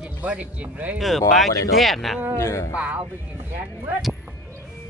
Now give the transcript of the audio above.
กินบ่ได้กินเลย เออ ปลากินแทนน่ะ เออ ปลาเอาไปกินแทนหมด